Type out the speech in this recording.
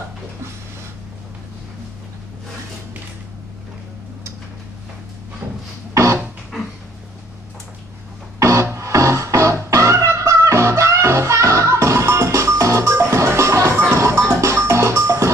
(no speech)